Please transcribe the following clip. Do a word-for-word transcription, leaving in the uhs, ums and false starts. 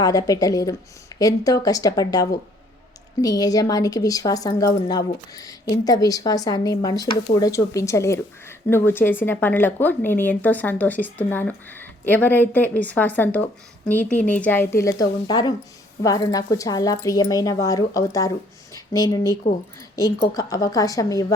బాధ పెట్టలేదు. ఎంతో కష్టపడ్డావు. నీ యజమానికి విశ్వాసంగా ఉన్నావు. ఇంత విశ్వాసాన్ని మనుషులు కూడా చూపించలేరు. నువ్వు చేసిన పనులకు నేను ఎంతో సంతోషిస్తున్నాను. ఎవరైతే విశ్వాసంతో నీతి నిజాయితీలతో ఉంటారో వారు నాకు చాలా ప్రియమైన వారు అవుతారు. నేను నీకు ఇంకొక అవకాశం ఇవ్వ.